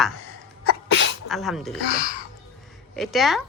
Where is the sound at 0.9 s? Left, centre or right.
Left.